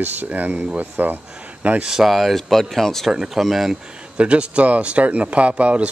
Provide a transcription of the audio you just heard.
And with nice size, bud count starting to come in. They're just starting to pop out as